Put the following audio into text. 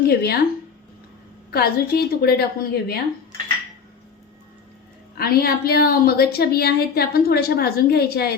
घेऊया. काजूचे तुकडे टाकून घेऊया आणि आपल्या मगजच्या बिया आहेत त्या पण थोड्याशा भाजून घ्यायच्या आहेत.